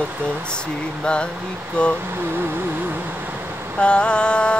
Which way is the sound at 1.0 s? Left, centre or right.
Centre.